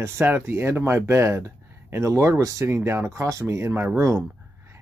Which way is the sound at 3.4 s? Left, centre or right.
Right.